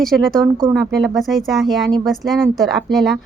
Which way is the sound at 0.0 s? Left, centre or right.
Centre.